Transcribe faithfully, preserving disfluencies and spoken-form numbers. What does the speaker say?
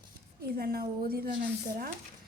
ಇದನ್ನು ಓದಿದ ನಂತರ.